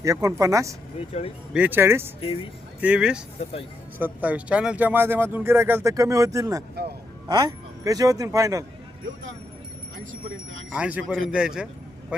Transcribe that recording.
49. 42. 42. 23. 23. 27. 27. चॅनलच्या माध्यमातून गिरायकाला तर कमी होतील ना? हा, कसे होतील फायनल? 80 पर्यंत. 80 पर्यंत द्यायचं.